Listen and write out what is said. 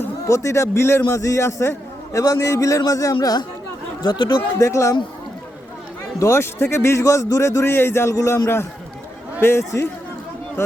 প্রতিটা বিলের মাঝেই আছে এবং এই বিলের মাঝে আমরা যতটুকু দেখলাম 10 থেকে 20 গজ দূরে দূরেই এই জালগুলো আমরা পেয়েছি। তো।